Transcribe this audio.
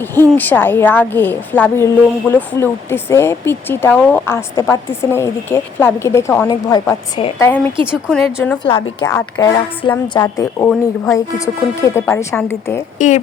হিংসায় রাগে ফ্লাবির লোমগুলো ফুলে উঠতেছে, পিচ্চিটাও আসতে পারতেছে না এদিকে, ফ্লাবিকে দেখে অনেক ভয় পাচ্ছে। তাই আমি কিছুক্ষণের জন্য ফ্লাবিকে আটকায় রাখছিলাম যাতে ও নির্ভয়ে কিছুক্ষণ খেতে পারে শান্তিতে।